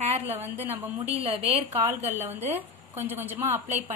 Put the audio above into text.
ஹேரில் வந்து நம்ம முடியில வேர் கால்களில் வந்து கொஞ்சம் கொஞ்சமாக அப்ளை.